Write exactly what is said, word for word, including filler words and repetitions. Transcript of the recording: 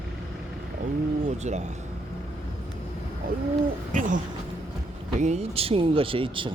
어우, 어지라. 어우, 이거. 여기 이 층인 것이야, 이 층.